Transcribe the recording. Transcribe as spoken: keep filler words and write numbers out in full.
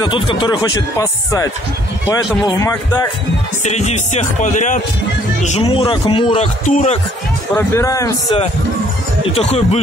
Это тот, который хочет поссать. Поэтому в Макдак среди всех подряд жмурок, мурок, турок пробираемся. И такой, блин.